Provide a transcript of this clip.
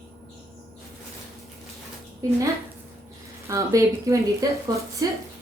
പിന്നെ ബേബിക്ക് വേണ്ടിയിട്ട് കുറച്ച്